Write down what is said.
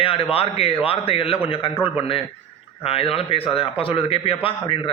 விளையாடு, வார்த்தைகளில் கொஞ்சம் கண்ட்ரோல் பண்ணு, இதனால பேசாத, அப்பா சொல்றது கேட்பியாப்பா அப்படின்ற.